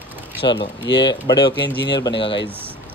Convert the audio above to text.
चलो ये बड़े होके इंजीनियर बनेगा गाइज।